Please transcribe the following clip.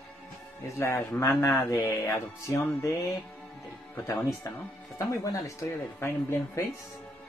Es la hermana de adopción del protagonista, ¿no? Está muy buena la historia del Fire Emblem Fates.